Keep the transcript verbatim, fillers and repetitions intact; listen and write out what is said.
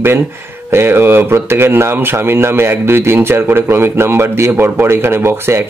লিখবেন। প্রত্যেকের নাম, স্বামীর নামে এক দুই তিন চার করে ক্রমিক নাম্বার দিয়ে পরপর এখানে বক্সে এক।